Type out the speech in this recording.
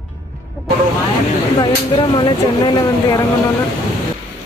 பயங்கர மழை சென்னையில் வந்து இறங்கணும்னா.